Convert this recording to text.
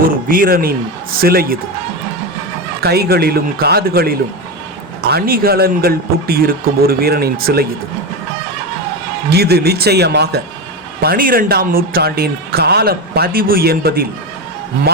ஒரு வீரனின் சிலை இது. கைகளிலும் காதுகளிலும் அணிகலன்கள் பூட்டியிருக்கும் ஒரு வீரனின் சிலை இது. இது நிச்சயமாக 12ஆம் நூற்றாண்டின் கால பதிவு என்பதில்.